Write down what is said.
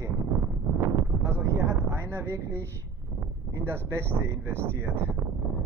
Also hier hat einer wirklich in das Beste investiert.